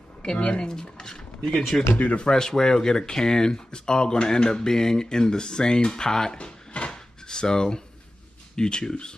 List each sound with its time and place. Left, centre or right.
0.2 s speech: left
1.7 s speech: left
2.1 s speech: left
6.3 s drawer open or close: left
6.9 s drawer open or close: left
8.5 s speech: left